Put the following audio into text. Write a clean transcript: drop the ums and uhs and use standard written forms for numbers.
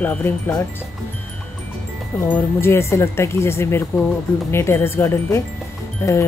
Flowering plants. और मुझे ऐसे लगता है कि जैसे मेरे को अपने टेरेस गार्डन पे।